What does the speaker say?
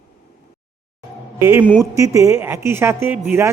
এই মূর্তিতে একই সাথে বিরাজ।